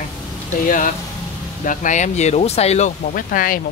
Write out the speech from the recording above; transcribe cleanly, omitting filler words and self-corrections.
Thì đợt này em về đủ size luôn, 1m2,